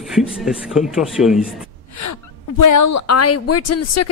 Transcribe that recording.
Circus as contortionist? Well, I worked in the circus.